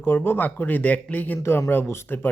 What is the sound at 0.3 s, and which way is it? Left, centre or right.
Speech, left.